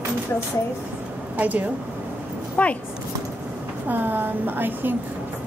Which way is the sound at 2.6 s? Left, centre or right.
Left.